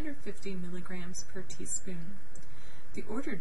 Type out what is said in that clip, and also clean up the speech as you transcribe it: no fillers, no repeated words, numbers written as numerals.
150 milligrams per teaspoon. The ordered